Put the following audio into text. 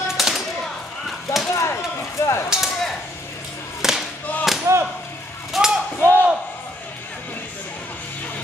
Давай, пихай! Стоп! Стоп!